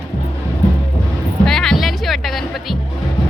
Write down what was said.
काय हाणल्यानशी वाटतं गणपती.